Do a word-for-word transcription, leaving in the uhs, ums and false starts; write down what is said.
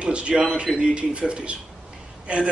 Euclid's geometry in the eighteen fifties. And